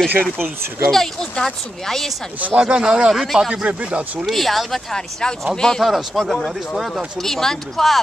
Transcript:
შენი პოზიცია უნდა იყოს დაცული, აი ეს არის ყველაზე. სხვაგან არ არის პატიმრები დაცული? კი, ალბათ არის, რა ვიცი მე. ალბათ არა, სხვაგან არის თუ არა დაცული კი, მან თქვა.